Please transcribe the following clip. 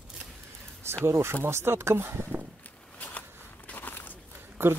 С хорошим остатком.